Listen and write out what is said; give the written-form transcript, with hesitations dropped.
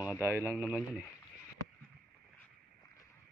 Mga dayo lang naman yan eh.